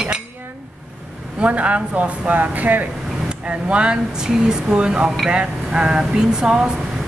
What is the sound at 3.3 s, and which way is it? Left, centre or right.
Speech, right.